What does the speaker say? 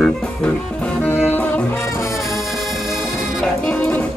(no speech)